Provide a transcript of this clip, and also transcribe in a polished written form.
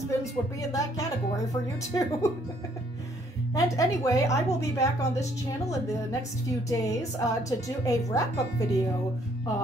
Bins would be in that category for you too. And anyway, I will be back on this channel in the next few days to do a wrap-up video.